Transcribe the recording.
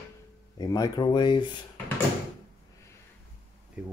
A microwave, a